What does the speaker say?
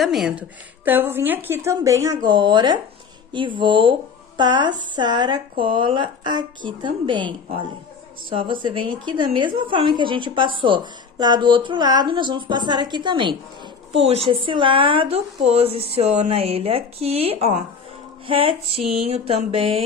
Então, eu vou vir aqui também agora e vou passar a cola aqui também, olha. Só você vem aqui da mesma forma que a gente passou lá do outro lado, nós vamos passar aqui também. Puxa esse lado, posiciona ele aqui, ó, retinho também.